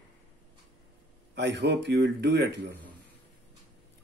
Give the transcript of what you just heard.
I hope you will do at your home.